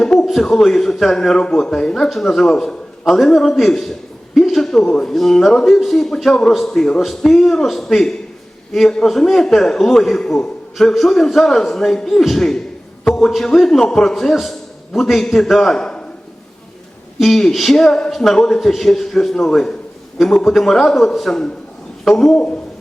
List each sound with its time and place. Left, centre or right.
0.8 s a man's voice: centre
10.8 s a man's voice: centre
17.2 s a man's voice: centre
22.4 s a man's voice: left